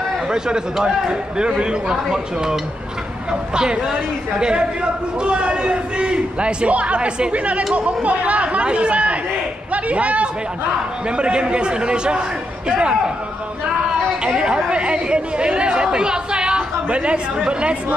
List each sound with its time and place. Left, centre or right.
0.3 s a man's voice: centre
3.3 s a man's voice: right
14.3 s a man's voice: right